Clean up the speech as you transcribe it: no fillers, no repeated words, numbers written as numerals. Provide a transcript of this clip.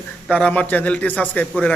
তারা আমার চ্যানেলটি সাবস্ক্রাইব করে।